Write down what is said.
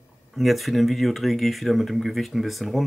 Und jetzt für den Videodreh gehe ich wieder mit dem Gewicht ein bisschen runter.